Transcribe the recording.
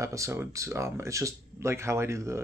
Episodes. It's just like how I do the